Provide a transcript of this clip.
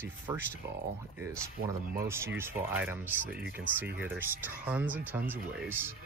First of all, is one of the most useful items that you can see here. There's tons and tons of ways.